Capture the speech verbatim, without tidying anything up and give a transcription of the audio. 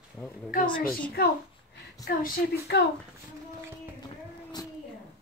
Go, Oh, there goes Hershey. Hershey, go. Go, Sheepy, go.